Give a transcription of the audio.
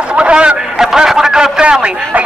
With her and blessed with a good family.